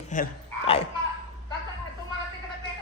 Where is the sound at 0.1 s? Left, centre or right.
Left.